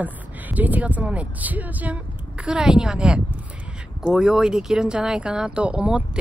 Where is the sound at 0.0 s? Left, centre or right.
Right.